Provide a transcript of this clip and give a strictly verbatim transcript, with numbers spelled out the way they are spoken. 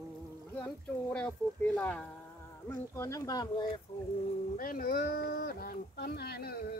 เฮือนจูแล้วผู้ปีลา มึงก็ยังบ้าเมื่อยฝุ่งได้เนื้อดังปันไอเนื้อ.